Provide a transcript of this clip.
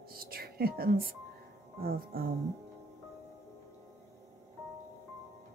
Strands of